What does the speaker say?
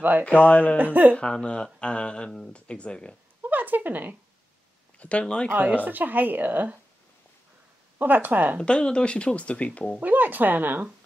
Kyland, Hannah, and Xavier. What about Tiffany? I don't like her. Oh, you're such a hater. What about Claire? I don't like the way she talks to people. We like Claire now.